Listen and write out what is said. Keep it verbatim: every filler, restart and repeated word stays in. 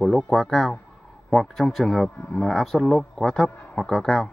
Của lốp quá cao hoặc trong trường hợp mà áp suất lốp quá thấp hoặc quá cao.